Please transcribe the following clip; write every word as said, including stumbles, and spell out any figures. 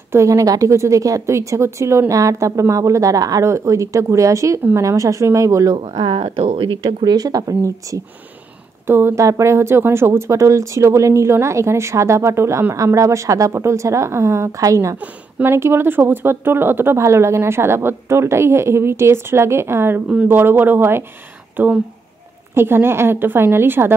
তো এখানে গাঠি কচু দেখে এত ইচ্ছা করছিল, আর তারপরে মা বললো দাঁড়া আরও ওই দিকটা ঘুরে আসি, মানে আমার শাশুড়ি মাই বললো, তো ওই দিকটা ঘুরে এসে তারপরে নিচ্ছি। তো তারপরে হচ্ছে ওখানে সবুজ পটল ছিল বলে নিল না, এখানে সাদা পটল, আমরা আবার সাদা পটল ছাড়া খাই না, মানে কি বলতো সবুজ পটল অতটা ভালো লাগে না, সাদা পটলটাই হেভি টেস্ট লাগে আর বড় বড় হয়। তো এখানে একটা ফাইনালি সাদা।